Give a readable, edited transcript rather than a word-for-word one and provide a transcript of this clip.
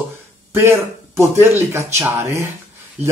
Per poterli cacciare, gli